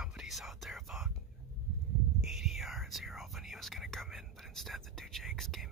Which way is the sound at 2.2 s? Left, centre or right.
Centre.